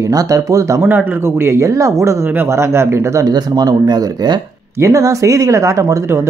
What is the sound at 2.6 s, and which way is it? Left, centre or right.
Speech, right.